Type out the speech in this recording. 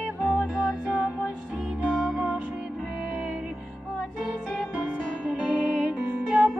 Моего дворца почти до вашей двери. Хотите посмотреть? Я.